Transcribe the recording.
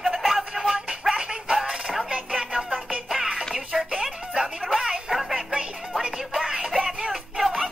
Of 1001 rapping puns. No, they got no funky time. You sure can. Some even rhyme. Girlfriend, please, what did you find? Bad news, no.